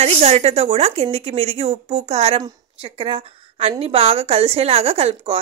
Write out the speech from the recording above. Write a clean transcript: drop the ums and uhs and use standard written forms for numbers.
అది గరిటెతో కూడా కిందికి మీదికి ఉప్పు, కారం, చక్కెర అన్నీ బాగా కలిసేలాగా కలుపుకోవాలి.